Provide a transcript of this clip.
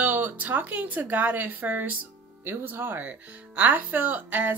So talking to God at first, it was hard. I felt as